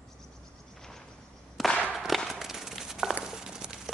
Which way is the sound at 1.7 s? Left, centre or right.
Centre.